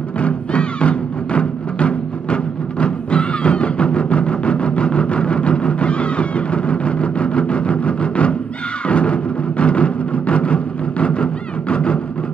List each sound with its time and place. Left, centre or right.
0.2 s music: left